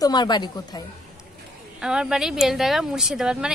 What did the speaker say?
তোমার বাড়ি কোথায়? আমার বাড়ি বেলডাঙ্গা, মুর্শিদাবাদ, মানে।